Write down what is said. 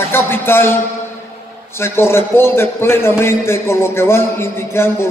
La capital se corresponde plenamente con lo que van indicando.